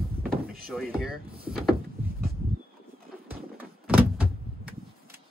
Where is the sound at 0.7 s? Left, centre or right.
Centre.